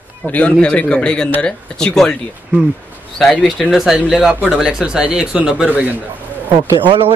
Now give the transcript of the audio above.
Rayon fabric कपड़े के अंदर है, अच्छी क्वालिटी है। साइज भी स्टैंडर्ड साइज मिलेगा आपको, XXL size है, 190 रुपए के अंदर। Okay, all over.